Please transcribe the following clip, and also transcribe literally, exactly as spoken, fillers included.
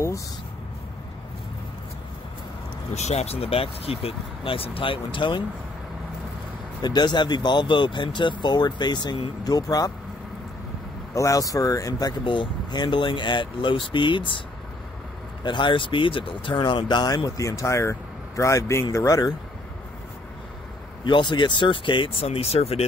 There's straps in the back to keep it nice and tight when towing. It does have the Volvo Penta forward-facing dual prop. Allows for impeccable handling at low speeds. At higher speeds, it will turn on a dime with the entire drive being the rudder. You also get surf cates on the Surf Edition.